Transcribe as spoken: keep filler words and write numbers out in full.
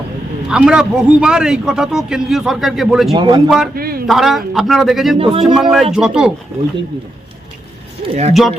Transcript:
আমরা বহুবার এই কথা তো কেন্দ্রীয় সরকারকে বলেছি, বহুবার। তারা, আপনারা দেখেছেন পশ্চিমবাংলায় যত যত।